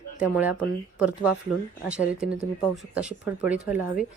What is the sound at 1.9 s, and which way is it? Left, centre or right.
A woman's voice, centre.